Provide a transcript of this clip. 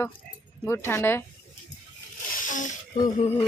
बहुत ठंड है।